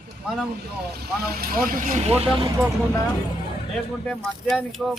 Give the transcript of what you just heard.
మనం నోటుకు ఓటు అమ్ముకోకుండా, లేకుంటే మద్యానికో.